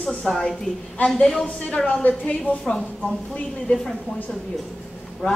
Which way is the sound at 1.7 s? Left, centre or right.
Left.